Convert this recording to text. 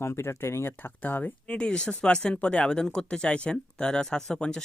Computer ট্রেনিংয়ের থাকতে হবে। Community resource person পদে আবেদন করতে চাইছেন, তারা 750।